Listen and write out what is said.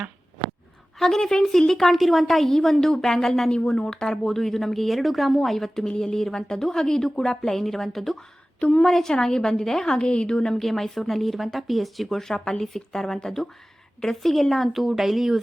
ಹಾಗೆಯೇ ಫ್ರೆಂಡ್ಸ್, ಇಲ್ಲಿ ಕಾಣ್ತಿರುವಂಥ ಈ ಒಂದು ಬ್ಯಾಂಗಲ್ನ ನೀವು ನೋಡ್ತಾ ಇರ್ಬೋದು. ಇದು ನಮಗೆ 2 ಗ್ರಾಮು 50 ಮಿಲಿಯಲ್ಲಿ ಇರುವಂಥದ್ದು. ಹಾಗೆ ಇದು ಕೂಡ ಪ್ಲೈನ್ ಇರುವಂಥದ್ದು, ತುಂಬಾ ಚೆನ್ನಾಗಿ ಬಂದಿದೆ. ಹಾಗೆ ಇದು ನಮಗೆ ಮೈಸೂರಿನಲ್ಲಿ ಇರುವಂಥ PSG gold ಶಾಪಲ್ಲಿ ಸಿಗ್ತಾ ಇರುವಂಥದ್ದು. ಡ್ರೆಸ್ಸಿಗೆಲ್ಲ ಅಂತೂ ಡೈಲಿ ಯೂಸ್.